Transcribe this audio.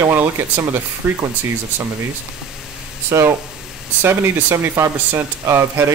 I want to look at some of the frequencies of some of these. So 70 to 75% of headaches.